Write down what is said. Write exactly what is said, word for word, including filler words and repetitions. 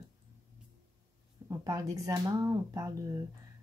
On parle d'examen, on parle de,